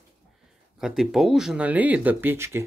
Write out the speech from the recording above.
Коты поужинали и до печки.